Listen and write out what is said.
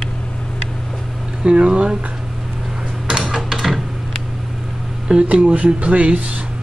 You know, like everything was replaced.